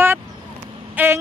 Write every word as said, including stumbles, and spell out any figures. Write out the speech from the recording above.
Ing.